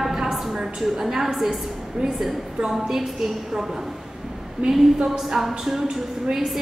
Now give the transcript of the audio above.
Customer to analysis reason from deep skin problem, mainly focus on 2 to 3.